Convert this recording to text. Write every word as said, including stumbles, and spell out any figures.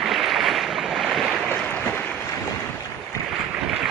(no speech)